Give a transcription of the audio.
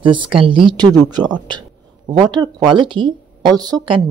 This can lead to root rot. Water quality also can